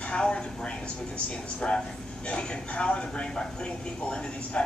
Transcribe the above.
Power the brain, as we can see in this graphic. We can power the brain by putting people into these types.